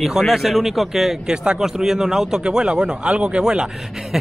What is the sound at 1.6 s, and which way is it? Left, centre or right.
Speech, centre.